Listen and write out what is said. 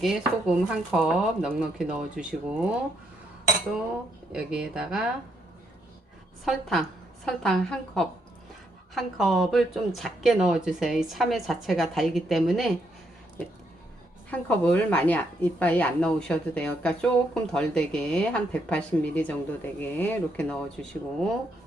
소금 한 컵 넉넉히 넣어주시고, 또 여기에다가 설탕 한 컵, 한 컵을 좀 작게 넣어주세요. 이 참외 자체가 달기 때문에 한 컵을 많이 이빠이 안 넣으셔도 돼요. 그러니까 조금 덜 되게 한 180ml 정도 되게 이렇게 넣어주시고.